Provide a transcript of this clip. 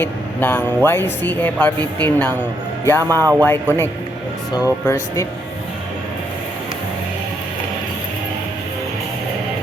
Ng YZF R15 ng Yamaha Y-Connect. So first step.